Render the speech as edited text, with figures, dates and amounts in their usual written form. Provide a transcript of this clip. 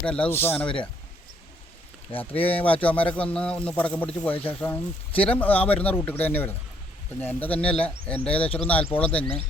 എല്ലാ ദിവസവും ആന വരിക. രാത്രി വാച്ചുമാരൊക്കെ വന്ന് ഒന്ന് പടക്കം പൊട്ടിച്ച് പോയ ശേഷം സ്ഥിരം ആ വരുന്ന റൂട്ടിൽ കൂടെ തന്നെ വരുന്നത്. അപ്പം ഞാൻ എന്റെ തന്നെയല്ല, എന്റെ ഏകദേശം ഒരു 40ഓളം തെങ്ങ്.